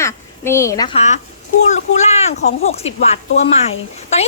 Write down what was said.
นี่นะคะ คู่ล่างของ 60 วัตต์ตัวใหม่ ตอนนี้